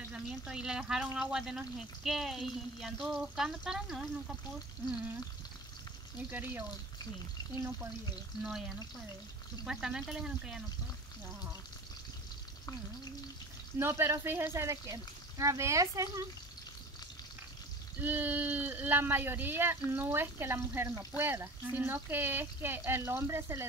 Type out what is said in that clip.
Tratamiento y le dejaron agua de no sé qué y anduvo buscando, pero no, nunca pudo. Y quería. Sí. Y no podía. No, ya no puede. Supuestamente le dijeron que ya no puede. No. No, pero fíjese de que a veces la mayoría no es que la mujer no pueda, sino que es que el hombre se le